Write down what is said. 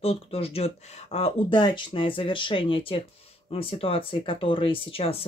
Тот, кто ждет удачное завершение тех ситуаций, которые сейчас